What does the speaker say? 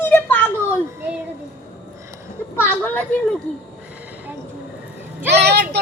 রে পাগল, তুই পাগল আছিস নাকি?